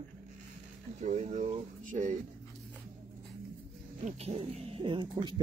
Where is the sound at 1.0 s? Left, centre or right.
Right.